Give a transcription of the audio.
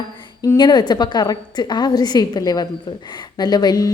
ഇങ്ങനെ വെച്ചപ്പോൾ കറക്റ്റ് ആ ഒരു ഷേപ്പല്ലേ വന്നത്. നല്ല വലിയ.